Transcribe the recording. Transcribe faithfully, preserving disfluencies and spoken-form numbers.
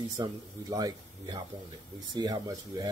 Something we like, we hop on it. We see how much we have.